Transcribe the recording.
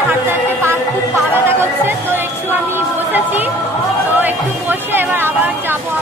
হাঁটতে হাঁটতে খুব পা ব্যথা করছে, তো একটু আমি বসেছি, তো একটু বসে এবার আবার যাবো।